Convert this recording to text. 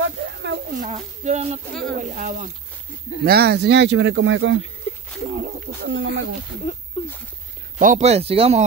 Tírame una. Yo no tengo guayaba. Mira, enseña, mira cómo se come. No, los gusanos no me gustan. Vamos pues, sigamos.